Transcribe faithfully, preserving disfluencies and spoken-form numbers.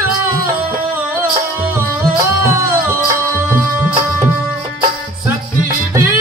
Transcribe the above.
सती।